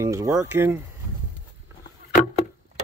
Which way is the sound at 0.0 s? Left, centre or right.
Centre.